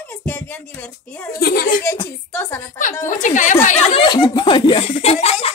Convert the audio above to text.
Es que es bien divertida, es bien chistosa la patoja. Puchica, ya payaso.